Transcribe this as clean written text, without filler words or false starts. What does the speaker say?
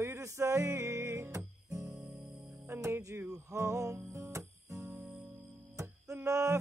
You to say I need you home. The knife.